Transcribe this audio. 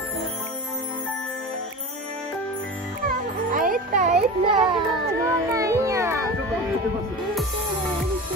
会えた会えた。そうなんや。